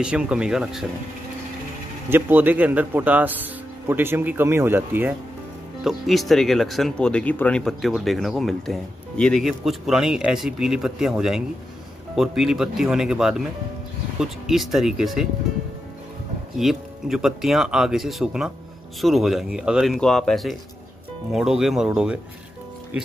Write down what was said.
Potassium कमी का लक्षण है। जब पौधे के अंदर पोटेशियम की कमी हो जाती है तो इस तरह के लक्षण पौधे की पुरानी पत्तियों पर देखने को मिलते हैं। ये देखिए, कुछ पुरानी ऐसी पीली पत्तियां हो जाएंगी और पीली पत्ती होने के बाद में कुछ इस तरीके से ये जो पत्तियां आगे से सूखना शुरू हो जाएंगी। अगर इनको आप ऐसे मोड़ोगे मरोड़ोगे इस